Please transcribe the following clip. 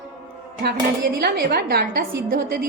ঢাকনা দিয়ে দিলাম। এবার ডালটা সিদ্ধ হতে।